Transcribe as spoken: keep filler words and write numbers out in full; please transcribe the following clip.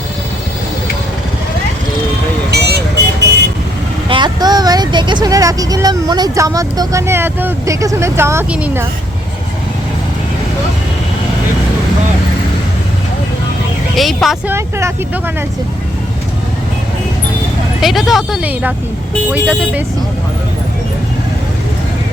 এত মানে দেখে শুনে রাখি কিনলাম, মনে হয় জামার দোকানে এত দেখে শুনে জামা কিনি না। এই পাশেও একটা রাখির দোকান আছে, এটা তো অত নেই রাখি, ওইটাতে বেশি।